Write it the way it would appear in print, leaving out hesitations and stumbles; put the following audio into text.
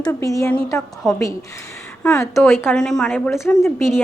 বিরিয়ানিটা হবেই। হ্যাঁ, তো ওই কারণে মারে বলেছিলাম যে বিরিয়ানি।